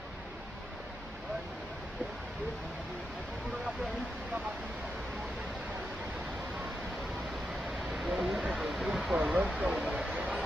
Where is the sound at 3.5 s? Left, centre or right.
Centre.